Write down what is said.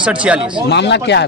46। मामला क्या है?